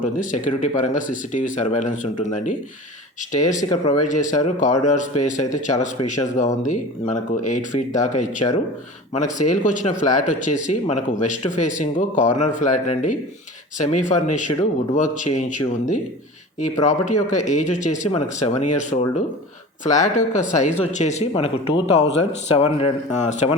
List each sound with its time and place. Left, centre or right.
0.0 s speech: left
3.6 s speech: centre
4.0 s speech: left